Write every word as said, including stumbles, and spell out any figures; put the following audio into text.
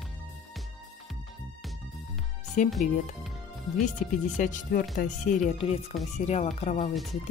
Всем привет! двести пятьдесят четвёртая серия турецкого сериала «Кровавые цветы».